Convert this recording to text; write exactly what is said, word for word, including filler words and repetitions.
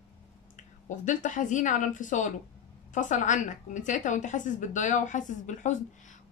وفضلت حزين على انفصاله، فصل عنك، ومن ساعتها وانت حاسس بالضياع وحاسس بالحزن.